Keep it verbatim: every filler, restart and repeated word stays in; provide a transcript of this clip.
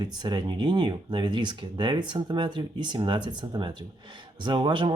Середню лінію на відрізки дев'ять сантиметрів і сімнадцять сантиметрів. Зауважимо.